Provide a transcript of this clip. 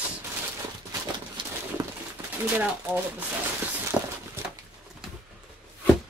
Let me get out all of the socks.